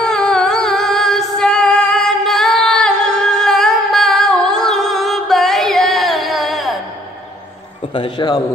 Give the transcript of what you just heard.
الإنسان علمه البيان. Masya Allah.